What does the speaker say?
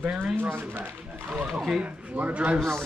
Bearings. Okay. You want to drive around?